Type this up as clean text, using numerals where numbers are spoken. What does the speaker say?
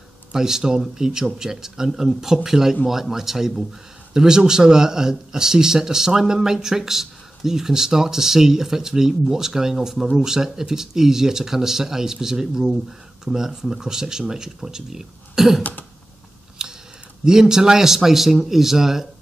Based on each object and populate my table. There is also a CSet assignment matrix that you can start to see effectively what's going on from a rule set if it's easier to kind of set a specific rule from a cross-section matrix point of view. The interlayer spacing is